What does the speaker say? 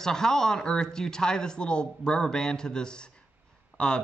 So how on earth do you tie this little rubber band to this